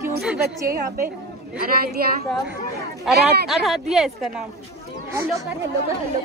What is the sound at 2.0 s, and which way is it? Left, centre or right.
Speech, right.